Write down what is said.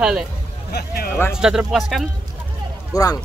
Apa? Sudah terpuaskan? Kurang.